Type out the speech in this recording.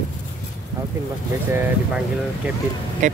Alvin Mas, biasa dipanggil Kevin.